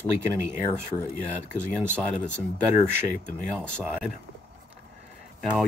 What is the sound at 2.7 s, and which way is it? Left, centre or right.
Speech, left.